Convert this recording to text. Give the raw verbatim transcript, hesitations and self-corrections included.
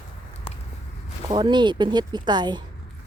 ขอนนี่เป็นเห็ดปีไก่